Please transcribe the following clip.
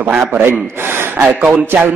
វាបរិញ ឯកូនចៅ។